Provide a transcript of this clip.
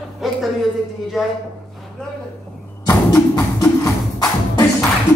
Hit the music, DJ.